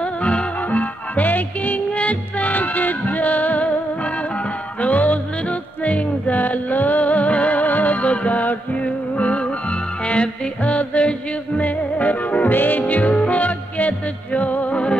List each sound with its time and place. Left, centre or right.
0.0 s music: left
0.7 s music: left
1.9 s music: left